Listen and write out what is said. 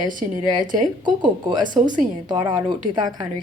ရှိနေတဲ့အချိန်ကိုကိုကိုအဆုံးစီရင်သွားတာလို့ဒေသခံတွေ